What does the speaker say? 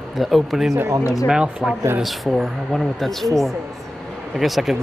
the opening on the mouth like that is for. I wonder what that's for. I guess I could